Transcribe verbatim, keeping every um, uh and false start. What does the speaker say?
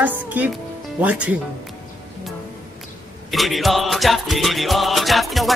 Just keep watching.